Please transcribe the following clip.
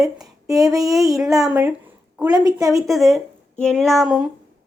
தேவையே இல்லாமல் குழம்பி தவித்தது எல்லாமும்.